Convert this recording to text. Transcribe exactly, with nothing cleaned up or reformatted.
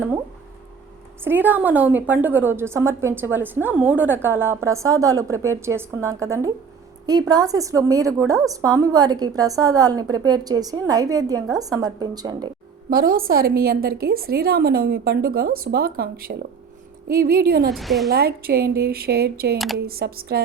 మనము శ్రీరామనవమి పండుగ రోజు సమర్పించవలసిన మూడు రకాల ప్రసాదాలు ప్రిపేర్ చేసుకున్నాం కదండి. ఈ ప్రాసెస్లో మీరు కూడా స్వామివారికి ప్రసాదాలని ప్రిపేర్ చేసి నైవేద్యంగా సమర్పించండి. మరోసారి మీ అందరికీ శ్రీరామనవమి పండుగ శుభాకాంక్షలు. ఈ వీడియో నచ్చితే లైక్ చేయండి, షేర్ చేయండి, సబ్స్క్రైబ్.